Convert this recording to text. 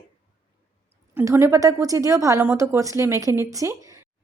ধনেপাতা কুচি দিয়েও ভালো মতো কচলিয়ে মেখে নিচ্ছি।